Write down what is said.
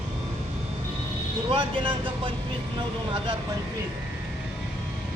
गुरुवार दिनांक 25/9/2025.